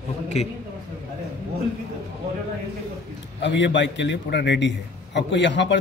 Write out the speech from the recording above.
Okay. अब ये bike के लिए पूरा रेडी है। आपको यहाँ पर।